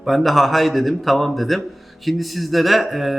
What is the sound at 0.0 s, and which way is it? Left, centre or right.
Speech, centre.